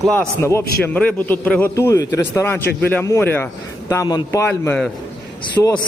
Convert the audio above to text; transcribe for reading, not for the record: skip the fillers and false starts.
Класно. В общем, рибу тут приготують, ресторанчик біля моря, там он пальми, сос.